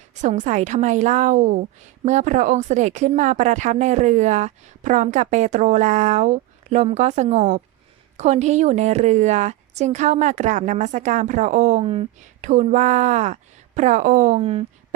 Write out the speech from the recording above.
สงสัยทำไมเล่า เมื่อพระองค์เสด็จขึ้นมาประทับในเรือ พร้อมกับเปโตรแล้ว ลมก็สงบ คนที่อยู่ในเรือจึงเข้ามากราบนมัสการพระองค์ ทูลว่า พระองค์